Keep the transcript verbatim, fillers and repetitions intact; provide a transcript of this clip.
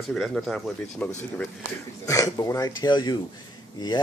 Cigarette. That's no time for a bitch to smoke a cigarette. But when I tell you, yeah.